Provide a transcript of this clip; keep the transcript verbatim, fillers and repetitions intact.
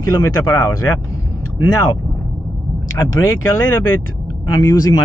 kilometer per hour, yeah? Now, I brake a little bit. I'm using my